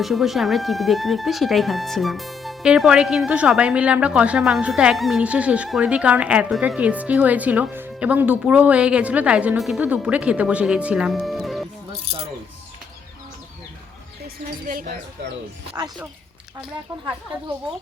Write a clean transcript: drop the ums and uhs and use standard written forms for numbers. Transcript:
বসে বসে আমরা টিভি দেখতে দেখতে সেটাই খাচ্ছিলাম। এরপরে কিন্তু সবাই মিলে আমরা কষা মাংসটা এক মিনিটে শেষ করে দিই, কারণ এতটা টেস্টি হয়েছিল এবং দুপুরও হয়ে গেছিলো, তাই জন্য কিন্তু দুপুরে খেতে বসে গেছিলাম। আসো, আমরা এখন হাতটা ধোবো।